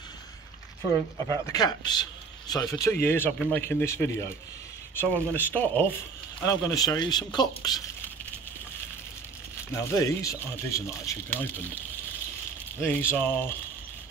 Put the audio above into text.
About the caps. So for 2 years I've been making this video. So I'm going to start off and I'm going to show you some cocks. Now these are not actually been opened. These are